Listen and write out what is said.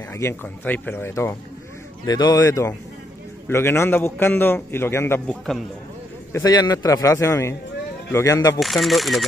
Aquí encontráis, pero de todo. De todo, de todo. Lo que no andas buscando y lo que andas buscando. Esa ya es nuestra frase, mami. Lo que andas buscando y lo que